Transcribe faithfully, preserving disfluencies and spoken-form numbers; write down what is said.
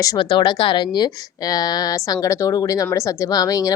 വിഷമത്തോടെ കരഞ്ഞ് സങ്കടത്തോടു കൂടി നമ്മുടെ സത്യഭാമ ഇങ്ങനെ.